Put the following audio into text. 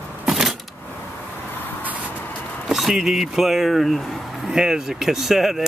CD player and has a cassette.